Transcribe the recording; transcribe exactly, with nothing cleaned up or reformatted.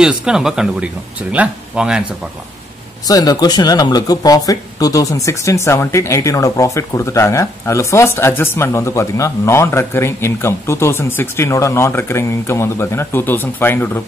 இயர்ஸ்க்கு நம்ம கண்டுபிடிக்கணும். சரிங்களா? வாங்க ஆன்சர் பார்க்கலாம். ஸோ இந்த கொஸ்டின்ல நம்மளுக்கு profit two thousand sixteen seventeen எயிட்டீனோட profit கொடுத்துட்டாங்க. அதுல ஃபர்ஸ்ட் அட்ஜஸ்ட்மெண்ட் வந்து பாத்தீங்கன்னா நான் recurring income two thousand சிக்ஸ்டீனோட நான் ரெக்கரிங் இன்கம் வந்து பாத்தீங்கன்னா two thousand five hundred.